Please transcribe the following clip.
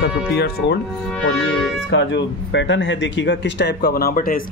50 years old. और ये इसका जो पैटर्न है देखिएगा किस टाइप का बनावट है।